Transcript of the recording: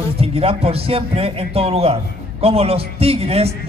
Distinguirán por siempre en todo lugar, como los Tigres.